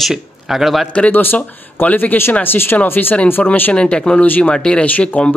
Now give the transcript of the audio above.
આગળ વાત કરીએ દોસ્તો, qualification Assistant Officer Information and Technology માટે રહેશે.